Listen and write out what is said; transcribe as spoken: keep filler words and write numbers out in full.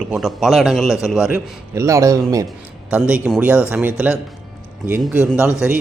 போன்ற பல இடங்களில் செல்வார். எல்லா இடங்களுமே தந்தைக்கு முடியாத சமயத்தில் எங்கே இருந்தாலும் சரி.